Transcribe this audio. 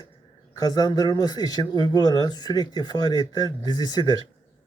Kazandırılması için uygulanan sürekli faaliyetler dizisidir.